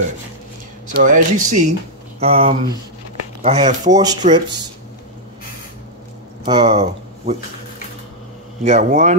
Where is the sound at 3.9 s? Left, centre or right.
Centre.